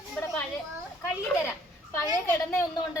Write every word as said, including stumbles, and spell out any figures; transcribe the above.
ഇവിടെ പഴയ കഴുകി തരാം. പഴയ കിടന്ന ഒന്നും.